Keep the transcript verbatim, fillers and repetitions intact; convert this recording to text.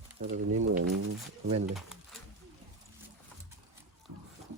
แต่ตัวนี้เหมือนแว่นเลย